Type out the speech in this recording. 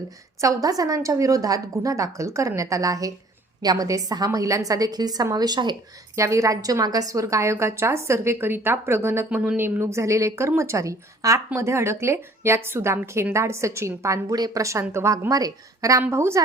14 जणांच्या विरोधात गुन्हा दाखल करण्यात आला आहे. यामध्ये 6 महिलांचा देखील समावेश आहे. यावेळी राज्य मागासवर्ग आयोगाच्या सर्वेकरिता प्रगणक म्हणून नेमणूक झालेले कर्मचारी आतमध्ये अडकले. यात सुदाम खेंदाड, सचिन पानबुडे, प्रशांत वाघमारे, रामभाऊ.